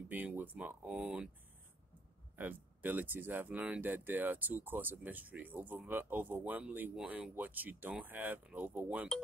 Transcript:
Being with my own abilities. I've learned that there are two causes of misery: overwhelmingly wanting what you don't have, and